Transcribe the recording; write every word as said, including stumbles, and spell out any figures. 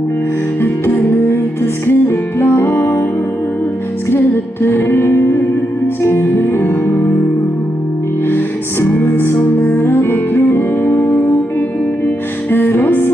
Ett ännu inte skrivet blad skriver du, skriver jag. Solen somnar över bron. En rosa.